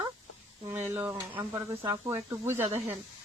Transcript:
এলো আমি পরে কইছি আপু একটু বুঝা দেখেন।